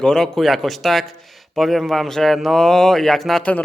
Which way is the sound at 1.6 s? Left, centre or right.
Centre.